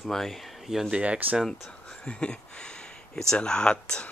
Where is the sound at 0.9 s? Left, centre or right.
Right.